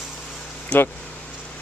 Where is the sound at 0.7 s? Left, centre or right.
Left.